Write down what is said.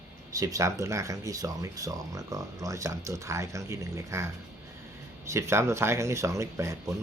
13 ตัวหน้าครั้งที่ 2 เลข 2 แล้วก็103ตัวท้ายครั้งที่ 1 เลข 5 13 ตัวท้ายครั้งที่ 2 เลข 8 ผล